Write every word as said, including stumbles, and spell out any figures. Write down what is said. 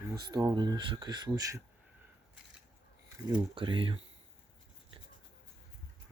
Оставлю на всякий случай. І укрию.